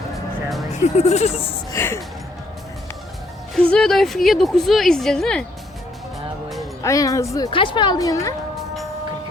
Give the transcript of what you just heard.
Hızlı ve Öfkeli 9'u izleyeceğiz, değil mi? Ha, böyle. Aynen, hızlı. Kaç para aldın yanına?